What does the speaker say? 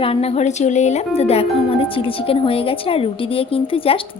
রান্নাঘরে চলে এলাম। তো দেখো আমাদের চিলি চিকেন হয়ে গেছে, আর রুটি দিয়ে কিন্তু জাস্ট।